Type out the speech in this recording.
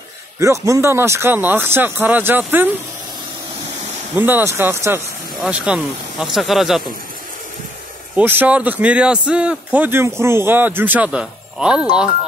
Бирок мындан ашкан акча каражатын Ош шаардык мэриясы подиум курууга жумшады. Ал.